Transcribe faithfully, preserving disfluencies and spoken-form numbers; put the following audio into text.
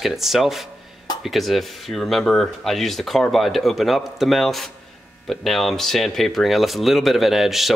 Itself, because if you remember, I used the carbide to open up the mouth, but now I'm sandpapering. I left a little bit of an edge so